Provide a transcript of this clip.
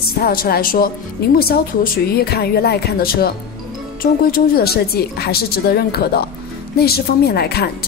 其他的车来说，铃木骁途属于越看越耐看的车，中规中矩的设计还是值得认可的。内饰方面来看，这。